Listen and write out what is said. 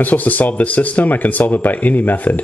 I'm supposed to solve this system. I can solve it by any method.